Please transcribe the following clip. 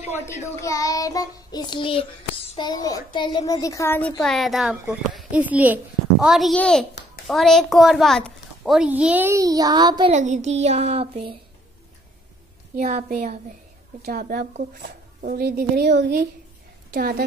पोटी धो के आया है ना, इसलिए पहले मैं दिखा नहीं पाया था आपको, इसलिए। और एक और बात, और ये यहाँ पे लगी थी, यहाँ पे, यहाँ पे, यहाँ पे, जहाँ पे आपको उंगली दिख रही होगी, जहाँ तक।